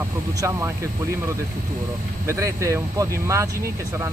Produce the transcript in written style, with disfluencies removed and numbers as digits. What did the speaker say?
Produciamo anche il polimero del futuro. Vedrete un po' di immagini che saranno.